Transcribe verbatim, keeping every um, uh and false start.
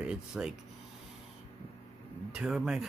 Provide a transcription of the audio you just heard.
It's like two of my.